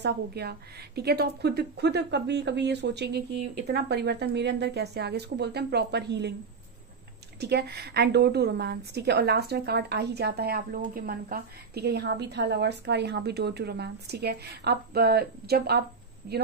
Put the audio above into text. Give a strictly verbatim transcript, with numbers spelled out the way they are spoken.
हो गया, ठीक है। तो आप खुद खुद कभी कभी ये सोचेंगे कि इतना परिवर्तन मेरे अंदर कैसे आ गया, इसको बोलते हैं प्रॉपर हीलिंग, ठीक है। And door to romance, ठीक है। और लास्ट में कार्ड आ ही जाता है आप लोगों के मन का, ठीक है। यहाँ भी था लवर्स का, यहाँ भी door to romance, ठीक है। आप जब आप you know.